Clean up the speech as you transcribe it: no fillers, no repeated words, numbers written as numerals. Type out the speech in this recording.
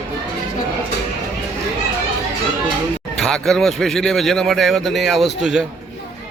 ઠાકરમાં specially અમે જેના માટે આવ્યા હતા ને એ આ વસ્તુ છે.